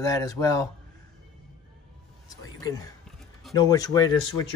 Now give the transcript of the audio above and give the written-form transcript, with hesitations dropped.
That as well, so you can know which way to switch.